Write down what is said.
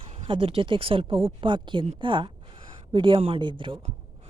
ಅದ್ರ ಜೊತೆಗೆ ಸ್ವಲ್ಪ ಉಪ್ಪು ಹಾಕಿ ಅಂತ ವಿಡಿಯೋ ಮಾಡಿದರು.